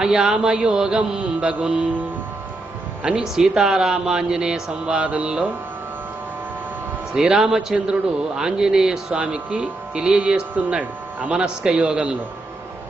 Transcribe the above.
వ్యాయామయోగం బగున్ అని సీతారామాంజనేయ సంవాదంలో శ్రీరామచంద్రుడు ఆంజనేయ స్వామికి తెలియజేస్తున్నాడు అమనస్క యోగంలో.